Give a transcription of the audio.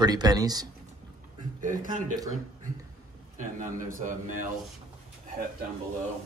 Pretty pennies. They're kind of different. And then there's a male het down below.